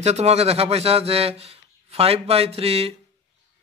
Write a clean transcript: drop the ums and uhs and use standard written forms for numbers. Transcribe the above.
এতিয়া তোমালোকে দেখা পাইছা যে 5/3।